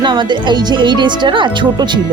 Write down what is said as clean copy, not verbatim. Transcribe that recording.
আমাদের এই যে এই ড্রেসটা না ছোট ছিল।